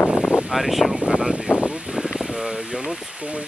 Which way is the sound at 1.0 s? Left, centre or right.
Centre.